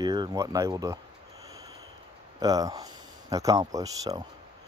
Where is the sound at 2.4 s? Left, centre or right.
Centre.